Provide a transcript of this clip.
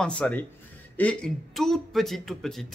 Salé. Et une toute petite, toute petite.